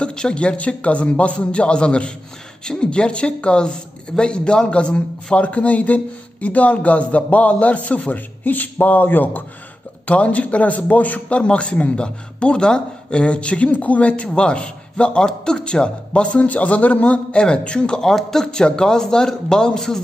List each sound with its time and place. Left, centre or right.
0.0 s a man's voice: centre; by 9.4 s left
10.0 s a man's voice: left